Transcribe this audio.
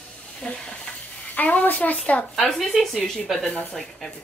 I almost messed up. I was going to say sushi, but then that's like everything.